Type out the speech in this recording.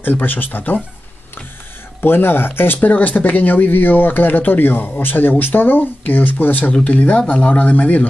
el presostato. Pues nada, espero que este pequeño vídeo aclaratorio os haya gustado, que os pueda ser de utilidad a la hora de medir